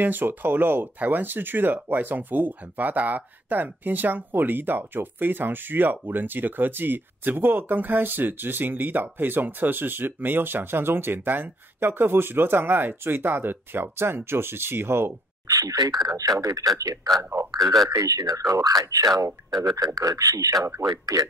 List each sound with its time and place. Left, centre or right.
0.0 s speech: right
15.4 s speech: right
17.2 s a man's voice: right
17.8 s speech: right